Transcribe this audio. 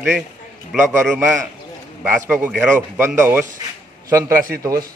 ब्लकहरूमा भाजपाको घेराउ बन्द होस्, सन्त्रासित होस्।